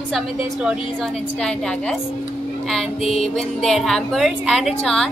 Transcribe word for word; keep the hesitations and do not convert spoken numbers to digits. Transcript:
Submit their stories on Insta and tag us, and they win their hampers and a chance.